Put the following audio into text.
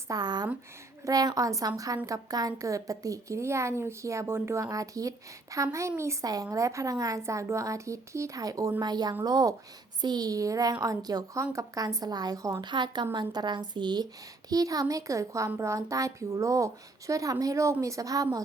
3. แรงอ่อนสำคัญกับการเกิดปฏิกิริยานิวเคลียร์บนดวงอาทิตย์ ทำให้มีแสงและพลังงานจากดวงอาทิตย์ที่ถ่ายโอนมายังโลก 4. แรงอ่อนเกี่ยวข้องกับการสลายของธาตุกัมมันตรังสี ที่ทำให้เกิดความร้อนใต้ผิวโลก ช่วยทำให้โลกมีสภาพเหมาะ